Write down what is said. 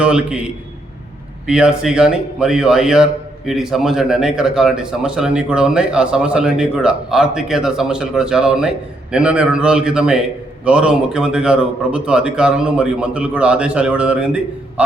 ఉద్యోగులకి పిఆర్సీ కానీ మరియు ఐఆర్ వీటికి సంబంధించిన అనేక రకాల సమస్యలన్నీ కూడా ఉన్నాయి. ఆ సమస్యలన్నీ కూడా ఆర్థికేతర సమస్యలు కూడా చాలా ఉన్నాయి. నిన్ననే 2 రోజుల క్రితమే గౌరవ ముఖ్యమంత్రి గారు ప్రభుత్వ అధికారులను మరియు మంత్రులు కూడా ఆదేశాలు ఇవ్వడం జరిగింది.